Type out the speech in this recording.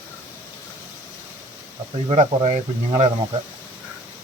അപ്പോൾ ഇവിടെ കുറേ കുഞ്ഞുങ്ങളെ നമുക്ക്.